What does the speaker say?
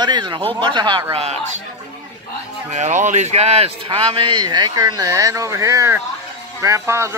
Buddies and a whole bunch of hot rods. We got all these guys, Tommy, Anchor in the end over here, Grandpa's.